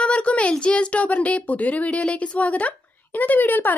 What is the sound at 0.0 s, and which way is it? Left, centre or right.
A woman's voice, left.